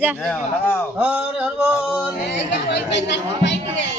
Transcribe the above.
Hari Hari বল।